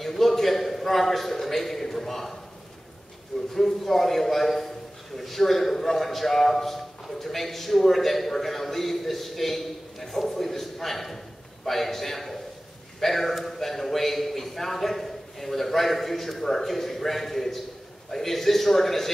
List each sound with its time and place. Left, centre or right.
0.0 s a man's voice: centre
3.5 s a man's voice: centre